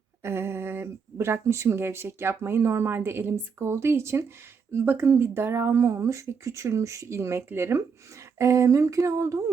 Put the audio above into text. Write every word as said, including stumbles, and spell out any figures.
Ee, bırakmışım gevşek yapmayı. Normalde elim sıkı olduğu için bakın bir daralma olmuş ve küçülmüş ilmeklerim. Ee, mümkün olduğunca